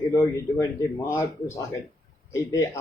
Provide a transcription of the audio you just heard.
ఇటువంటి మార్పు సహజం. అయితే.